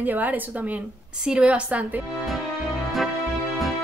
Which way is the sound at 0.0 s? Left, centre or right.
Right.